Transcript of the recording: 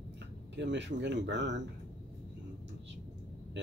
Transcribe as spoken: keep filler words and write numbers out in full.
Kept me from getting burned.